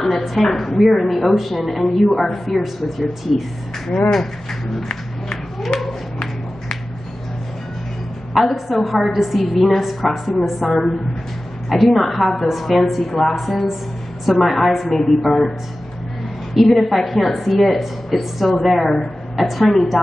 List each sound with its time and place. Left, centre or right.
0.0 s a woman's voice: centre
2.4 s a woman's voice: centre
5.7 s cat: centre
8.4 s a woman's voice: centre
16.5 s a woman's voice: centre